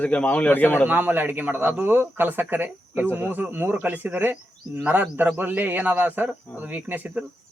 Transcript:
ಮಾಮೂಲಿ ಅಡುಗೆ ಮಾಡೋದು. ಮಾಮೂಲಿ ಅಡಿಗೆ ಮಾಡೋದು. ಅದು ಕಲಸಕ್ಕರೆ. ಇವು ಮೂರು ಕಲಿಸಿದರೆ ನರ ದೌರ್ಬಲ್ಯ ಏನದ ಸರ್, ಅದು ವೀಕ್ನೆಸ್ ಇದ್ರು.